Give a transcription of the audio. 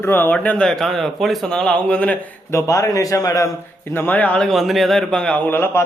உடனே அந்த போலீஸ் வந்தாங்களா, அவங்க வந்து இதோ பாருங்க நிஷா மேடம், இந்த மாதிரி ஆளுங்க வந்துனே தான் இருப்பாங்க, அவங்களெல்லாம்.